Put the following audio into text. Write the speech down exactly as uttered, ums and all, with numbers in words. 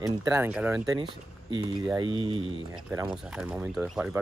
Entrada en calor en tenis y de ahí esperamos hasta el momento de jugar el partido.